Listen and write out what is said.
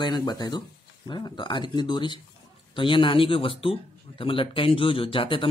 જ બતાવી દઉં, બરાબર? તો આ રીતની દોરી છે. તો અહીંયા નાની કોઈ વસ્તુ તમે લટકાઈને જોજો જાતે તમે.